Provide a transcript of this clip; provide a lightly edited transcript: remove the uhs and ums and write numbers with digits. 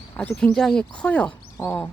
아주 굉장히 커요.